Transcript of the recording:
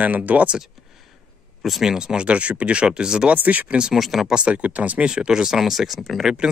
Наверное, 20, плюс-минус, может, даже чуть подешевле. То есть за 20 тысяч, в принципе, можете, наверное, поставить какую-то трансмиссию, тоже SRAM SX, например. И, в принципе,